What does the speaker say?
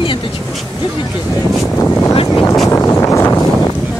Ленточку. Держите.